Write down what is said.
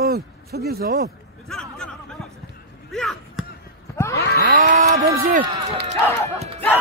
서길섭. 아, 범실.